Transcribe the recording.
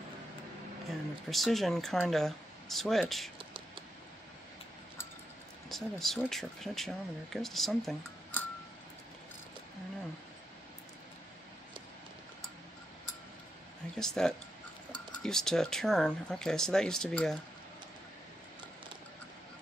And a precision kind of switch. Is that a switch or a potentiometer? It goes to something. I don't know. I guess that used to turn. Okay, so that used to be a